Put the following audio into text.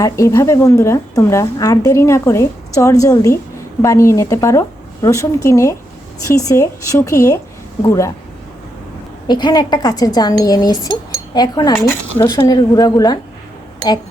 আর এভাবে বন্ধুরা তোমরা আর দেরি না করে চটজলদি বানিয়ে নিতে পারো রসুন কিনে ছিঁচে শুকিয়ে গুঁড়া। এখানে একটা কাচের জার নিয়ে নিয়েছি। এখন আমি রসুনের গুঁড়াগুলো এক